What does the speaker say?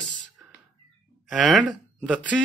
And the three